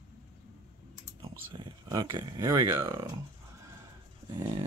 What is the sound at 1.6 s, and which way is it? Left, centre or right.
Speech, centre.